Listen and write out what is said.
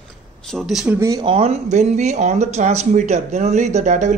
So this will be on when we on the transmitter, then only the data will